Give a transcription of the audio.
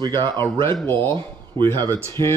We got a red wall. We have a tan